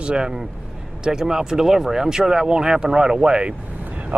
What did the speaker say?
and take them out for delivery. I'm sure that won't happen right away.